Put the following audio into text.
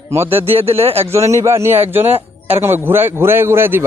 মধ্যে দিয়ে দিলে একজনে নিবা, নিয়ে একজনে এরকম ঘুরায় ঘুরায় ঘুরায় দিবা।